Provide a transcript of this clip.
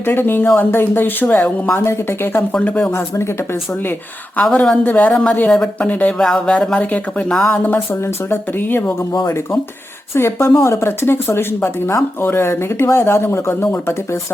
நீங்கள் வந்து இந்த இஷ்யூவை உங்கள் மாமியார் கிட்ட கேட்காம கொண்டு போய் உங்கள் ஹஸ்பண்ட் கிட்ட போய் சொல்லி அவர் வந்து வேற மாதிரி டைவர்ட் பண்ணி வேற மாதிரி கேட்க போய் நான் அந்த மாதிரி சொல்லுன்னு சொல்லிட்டு அது பெரிய பூகம்பமாக வெடிக்கும். ஸோ எப்பவுமே ஒரு பிரச்சனைக்கு சொல்யூஷன் பார்த்தீங்கன்னா, ஒரு நெகட்டிவாக ஏதாவது உங்களுக்கு வந்து உங்களை பற்றி பேசுகிறாங்க.